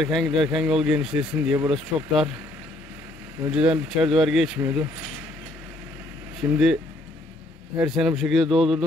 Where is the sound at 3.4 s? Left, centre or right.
Centre.